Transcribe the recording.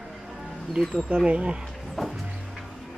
Dito kami.